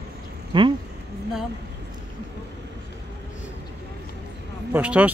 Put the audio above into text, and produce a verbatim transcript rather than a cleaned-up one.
Hm? Znam. Pa što?